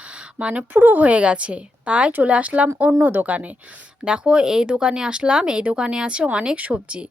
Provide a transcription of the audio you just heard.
মানে পুরো হয়ে গেছে। তাই চলে আসলাম অন্য দোকানে। দেখো এই দোকানে আসলাম, এই দোকানে আছে অনেক সবজি।